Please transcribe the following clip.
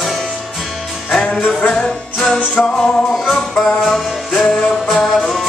And the veterans talk about their battle.